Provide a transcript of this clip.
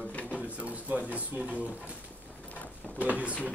Проводиться у складі суду, колегії.